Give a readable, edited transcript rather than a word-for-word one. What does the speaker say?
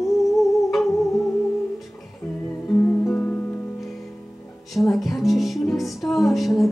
Care. Shall I catch a shooting star? Shall I